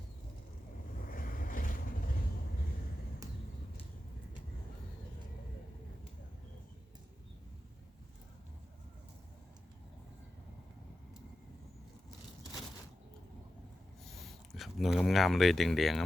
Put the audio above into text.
ครับหน่วยงามๆเลยแดงๆ